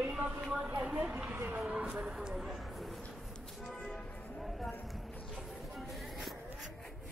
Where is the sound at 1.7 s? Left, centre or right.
Centre.